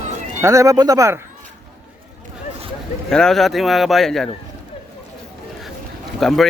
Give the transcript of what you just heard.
Saan tayo papunta, par? Hello sa ating mga kabayan dyan. Oh. Camber.